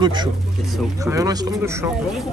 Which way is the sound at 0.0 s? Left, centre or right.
Centre.